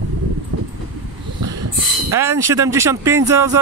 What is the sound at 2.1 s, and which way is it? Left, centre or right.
Speech, centre.